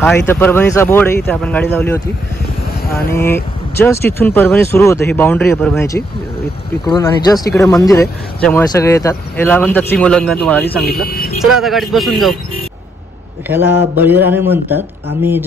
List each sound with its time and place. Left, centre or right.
0.0 s speech: centre
3.2 s speech: centre
11.1 s vehicle: left
11.5 s a man's voice: centre
13.5 s speech: centre